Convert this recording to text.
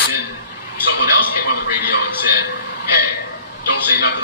Then someone else came on the radio and said, hey, don't say nothing.